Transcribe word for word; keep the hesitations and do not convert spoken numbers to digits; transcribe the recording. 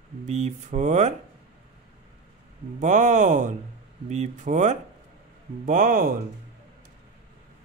B for ball. B for ball.